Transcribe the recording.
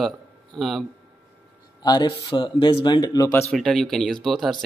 RF baseband low pass filter you can use, both are same.